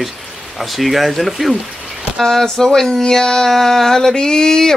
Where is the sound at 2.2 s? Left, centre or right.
Centre.